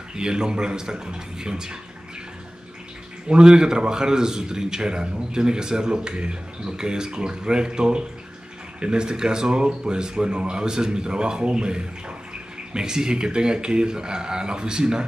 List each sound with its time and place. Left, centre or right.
0.1 s a man's voice: centre
3.3 s a man's voice: right